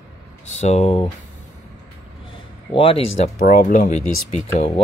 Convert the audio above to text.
So what is the problem with this speaker?